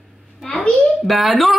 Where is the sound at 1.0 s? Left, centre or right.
Centre.